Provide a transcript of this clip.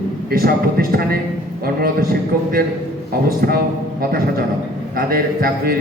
এসব প্রতিষ্ঠানে কর্মরত শিক্ষকদের অবস্থাও হতাশাজনক। তাদের চাকরির।